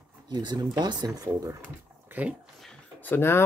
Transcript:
Use an embossing folder. Okay, so now